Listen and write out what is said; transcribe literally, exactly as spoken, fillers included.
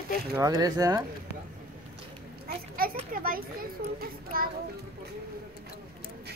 Se va a creer, ¿eh? Es, ese que va es un pescado.